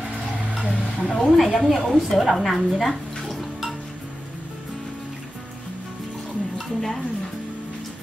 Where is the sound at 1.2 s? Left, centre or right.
Centre.